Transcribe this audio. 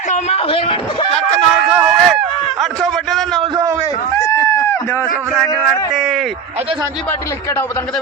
ماما فیر۔ چک، 900 ہو گئے، 800 وڈے تے 900 ہو گئے۔ 200 پتنگ وڑتے۔ ایتھے سانجھی پارٹی لکھ کے ٹاؤ پتنگ تے۔